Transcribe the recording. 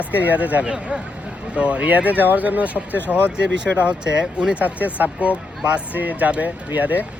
আজকে রিয়াদে যাবে। তো রিয়াদে যাওয়ার জন্য সবচেয়ে সহজ যে বিষয়টা হচ্ছে, উনি চাচ্ছে সাবকো বাসে যাবে রিয়াদে।